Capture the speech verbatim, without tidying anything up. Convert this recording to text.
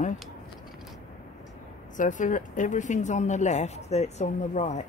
So if everything's on the left, then it's on the right.